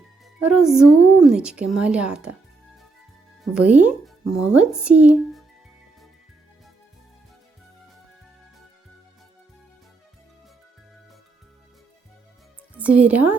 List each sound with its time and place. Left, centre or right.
0.3 s speech: centre
3.4 s speech: centre
12.7 s a woman's voice: centre